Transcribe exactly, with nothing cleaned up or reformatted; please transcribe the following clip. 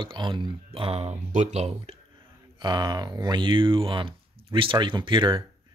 On uh, bootload. Uh, when you um, restart your computer,